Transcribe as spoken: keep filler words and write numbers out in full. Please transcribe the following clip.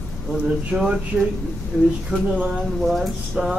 Und the Georgie with Cunard Line White Star.